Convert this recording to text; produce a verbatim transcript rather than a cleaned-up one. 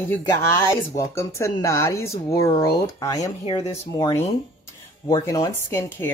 You guys, welcome to Nadi's World. I am here this morning working on skincare.